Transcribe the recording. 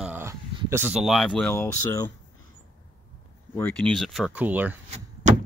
This is a Livewell also, where you can use it for a cooler.